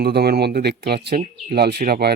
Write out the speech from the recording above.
দমের মধ্যে দেখতে পাচ্ছেন লাল শিরা পায়রা।